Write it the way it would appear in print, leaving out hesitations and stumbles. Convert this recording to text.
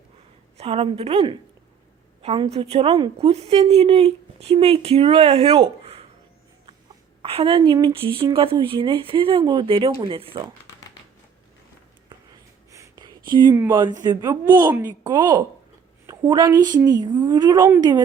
사람들은 황소처럼 굳센 힘을 길러야 해요. 하나님은 지신과 소신을 세상으로 내려보냈어. 힘만 세면 뭐합니까? 호랑이 신이 으르렁대며.